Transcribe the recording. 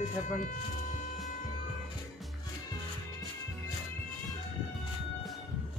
It happened.